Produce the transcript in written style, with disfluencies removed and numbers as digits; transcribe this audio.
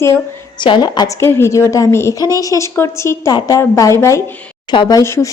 চলো আজকের ভিডিওটা আমি এখানেই শেষ করছি। Tata, bye bye. সবাই সুস্থ।